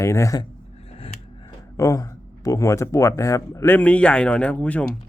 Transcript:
นะ โอ้ปวดหัวจะปวดนะครับ เล่มนี้ใหญ่หน่อยนะครับคุณผู้ชม